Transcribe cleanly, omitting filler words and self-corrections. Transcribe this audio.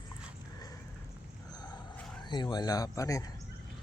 Ay, wala pa rin.